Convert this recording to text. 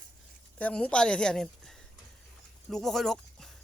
แต่หมูป่าเดี๋ยวเที่ยนี่ ลูกบ่ค่อยดก